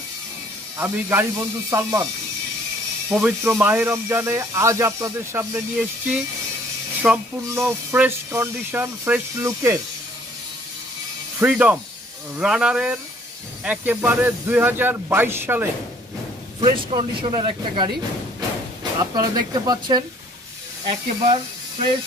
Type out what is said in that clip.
আমি গাড়ি বন্ধু সালমান। পবিত্র মাহে রমজানে আজ আপনাদের সামনে নিয়ে এসেছি সম্পূর্ণ fresh condition, fresh লুকের ফ্রিডম রানারের একেবারে 2022 সালের ফ্রেশ কন্ডিশনের একটা গাড়ি। আপনারা দেখতে পাচ্ছেন একেবারে ফ্রেশ।